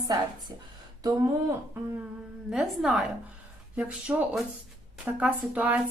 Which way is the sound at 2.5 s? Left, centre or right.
Centre.